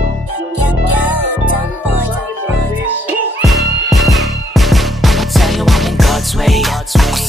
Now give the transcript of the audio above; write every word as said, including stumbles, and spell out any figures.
I'ma tell you I'm in God's way. Ako.